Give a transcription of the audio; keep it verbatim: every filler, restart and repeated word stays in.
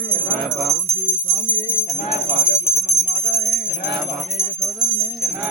ఓం శ్రీ స్వామియే మంచి మాతానే గణేశ సోదరునే.